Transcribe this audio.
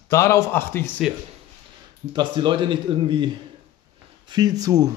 Darauf achte ich sehr, dass die Leute nicht irgendwie viel zu